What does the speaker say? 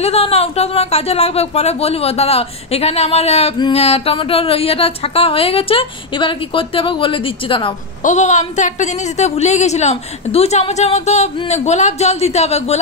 দাও না, ওটা তোমার কাজে লাগবে, পরে বলবো। দাঁড়াও, এখানে আমার টমেটোর ইয়েটা ছাকা হয়ে গেছে, এবারে কি করতে হবে বলে দিচ্ছি, দাঁড়াও। ও বাবা, আমি তো একটা জিনিস দিতে ভুলেই গেছিলাম, 2 চামচের মতো গোলাপ জল দিতে হবে।